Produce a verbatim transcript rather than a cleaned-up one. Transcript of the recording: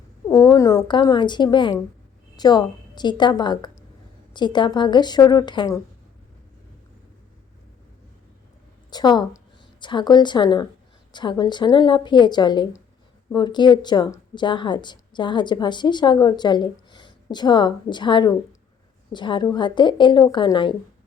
ও নৌকা মাঝি ব্যাঙ। চ চিতাবাঘ, চিতাবাঘের সরু ঠ্যাং। ছ ছাগলছানা, ছাগলছানা লাফিয়ে চলে। বর্গীয় চ জাহাজ, জাহাজ ভাসে সাগর চলে। ঝ ঝাড়ু, ঝাড়ু হাতে এলো কানাই।